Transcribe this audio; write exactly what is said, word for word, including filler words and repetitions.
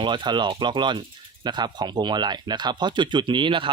รอยถลอกลอกล่อนนะครับของพวงมาลัยนะครับ เพราะจุดๆนี้นะครับ